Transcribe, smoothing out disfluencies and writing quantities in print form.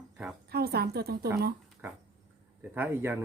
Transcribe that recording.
ครับ เข้าสามตัวตรงๆเนาะ ครับ แต่ถ้าอีกอย่าง